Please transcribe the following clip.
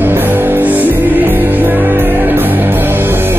She crying.